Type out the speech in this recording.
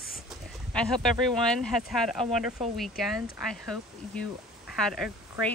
I hope everyone has had a wonderful weekend. I hope you had a great